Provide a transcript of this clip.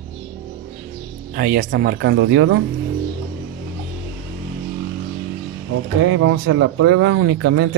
Ahí ya está marcando diodo. Ok, vamos a hacer la prueba únicamente.